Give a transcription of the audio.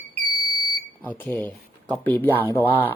โอเค ก็ปี๊บยาวนี่แปลว่า